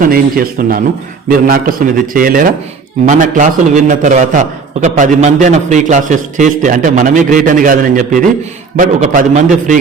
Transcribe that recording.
నేను చేస్తున్నాను, మీరు నా కోసం ఇది చేయలేరా? మన క్లాసులు విన్న తర్వాత ఒక 10 మంది అయినా ఫ్రీ క్లాసెస్ చేస్తే, అంటే మనమే గ్రేట్ అని కాదు నేను చెప్పేది, బట్ ఒక 10 మంది ఫ్రీ.